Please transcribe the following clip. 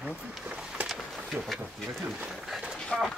Все, пока фотографируйся.